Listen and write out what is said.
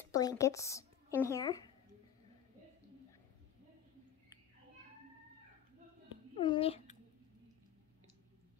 Blankets in here. Yeah.